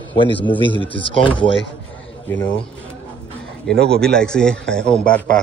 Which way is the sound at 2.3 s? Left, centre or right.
Centre.